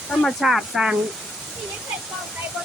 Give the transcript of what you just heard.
ธรรมชาติสร้าง